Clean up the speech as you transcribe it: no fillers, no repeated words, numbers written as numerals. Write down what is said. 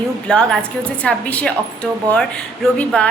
New blog. আজকে হচ্ছে 26শে October রবিবার।